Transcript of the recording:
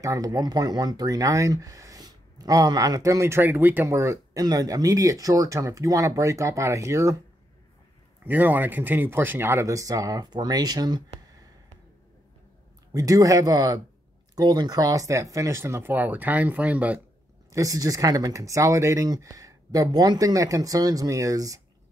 Down to the 1.139. On a thinly traded weekend, we're in the immediate short term. If you want to break up out of here, you're going to want to continue pushing out of this formation. We do have a golden cross that finished in the 4-hour time frame, but this has just kind of been consolidating. The one thing that concerns me is